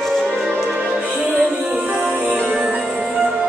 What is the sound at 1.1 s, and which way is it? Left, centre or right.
Music, centre.